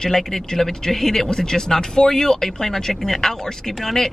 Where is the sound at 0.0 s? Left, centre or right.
Centre.